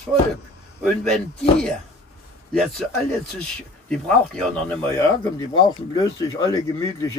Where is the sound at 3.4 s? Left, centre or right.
Centre.